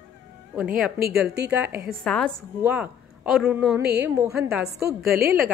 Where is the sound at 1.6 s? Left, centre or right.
Right.